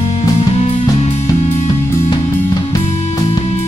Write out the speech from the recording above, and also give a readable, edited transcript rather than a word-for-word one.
(no speech)